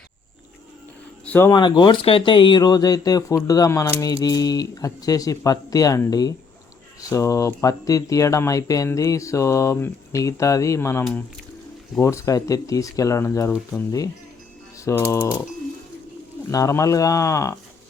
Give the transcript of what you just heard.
So మన గోడ్స్కి అయితే ఈ రోజు అయితే ఫుడ్గా మనం ఇది వచ్చేసి పత్తి అండి. సో పత్తి తీయడం అయిపోయింది. సో మిగతాది మనం గోడ్స్కి అయితే తీసుకెళ్ళడం జరుగుతుంది. సో నార్మల్గా.